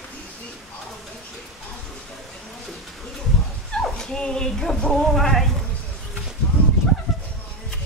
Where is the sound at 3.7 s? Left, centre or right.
Centre.